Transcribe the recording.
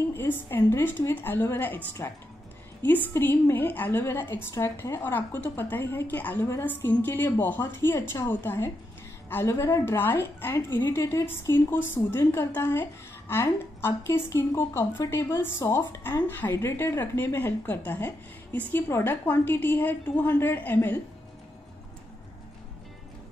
Is enriched with aloe vera extract. इस cream में aloe vera extract है और आपको तो पता ही है कि aloe vera skin के लिए बहुत ही अच्छा होता है। Aloe vera dry and irritated skin को सूदन करता है एंड आपके स्किन को comfortable, soft and hydrated रखने में हेल्प करता है। इसकी प्रोडक्ट क्वांटिटी है 200 ml।